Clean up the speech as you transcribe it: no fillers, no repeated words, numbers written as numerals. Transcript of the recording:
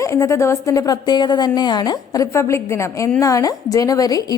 ഇന്നത്തെ ദിവസത്തിന്റെ പ്രത്യേകത തന്നെയാണ് റിപ്പബ്ലിക് ദിനം. എന്നാണ്? ജനുവരി.